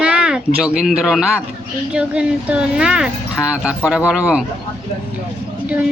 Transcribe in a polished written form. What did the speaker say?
যোগীন্দ্রনাথ। যোগেন্দ্রনাথ। হ্যাঁ, তারপরে বলো।